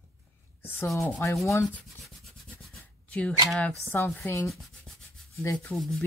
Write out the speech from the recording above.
So I want to have something that would